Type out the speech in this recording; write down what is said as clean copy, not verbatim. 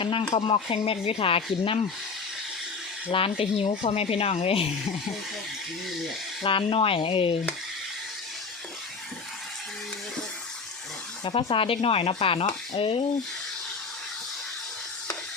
นั่งคอมมอกแข้งแม็กอยุถากินน้ำ ร้านก็หิวพ่อแม่พี่น้องเลย ร้านน้อยเออ กับภาษาเด็กน้อยเนาะป่าเนาะเออ